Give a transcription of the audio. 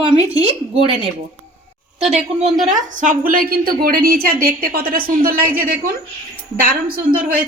আমি ঠিক গড়ে নেব। তো দেখুন বন্ধুরা, সবগুলোই কিন্তু গড়ে নিয়েছি, আর দেখতে কতটা সুন্দর লাগছে দেখুন, দারুণ সুন্দর হয়েছে।